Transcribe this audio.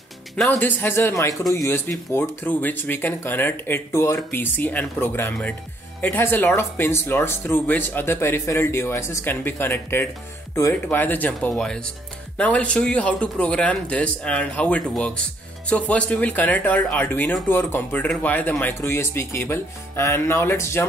Now this has a micro USB port through which we can connect it to our PC and program it. It has a lot of pin slots through which other peripheral devices can be connected to it via the jumper wires. Now I'll show you how to program this and how it works. So first we will connect our Arduino to our computer via the micro USB cable, and now let's jump